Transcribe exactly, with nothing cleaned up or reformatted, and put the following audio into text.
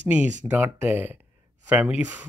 Disney is not a family.